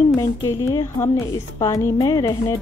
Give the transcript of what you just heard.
Minute के लिए हमने इस पानी में रहने।